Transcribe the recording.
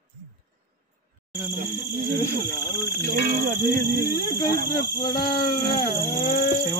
कैसे पड़ा।